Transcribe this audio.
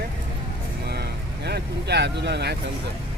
मग नाही, तुमच्या बाजूला नाही समजत.